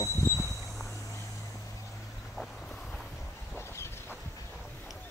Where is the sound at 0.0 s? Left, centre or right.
Left.